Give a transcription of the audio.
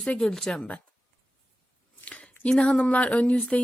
Geleceğim ben. Yine hanımlar ön yüzde.